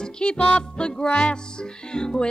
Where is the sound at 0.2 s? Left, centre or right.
Left.